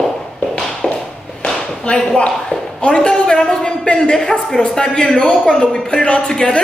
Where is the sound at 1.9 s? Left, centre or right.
Left.